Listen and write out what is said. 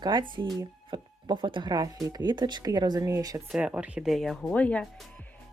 По фотографії квіточки я розумію, що це орхідея Гоя.